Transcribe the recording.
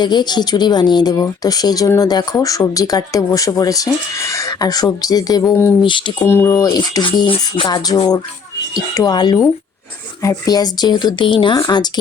লেগে খিচুড়ি বানিয়ে দেবো। তো সেই জন্য দেখো সবজি কাটতে বসে পড়েছে। আর সবজিতে দেবো মিষ্টি কুমড়ো, একটু বিনস, গাজর, একটু আলু আর পেঁয়াজ যেহেতু দিই না, আজকে।